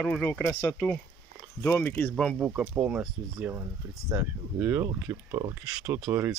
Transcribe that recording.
Обнаружил красоту. Домик из бамбука полностью сделан, представь. Елки-палки, что творится?